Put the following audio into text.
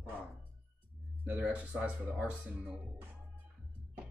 5. Another exercise for the arsenal.